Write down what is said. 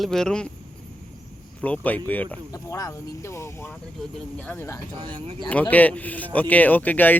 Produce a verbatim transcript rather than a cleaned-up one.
വെറും ഫ്ലോപ്പ് ആയി പോയി കേട്ടോ. പോടാ, നിന്റെ പോണാത്തിന് ചോദ്യത്തിന് ഞാൻ. Okay okay okay guys.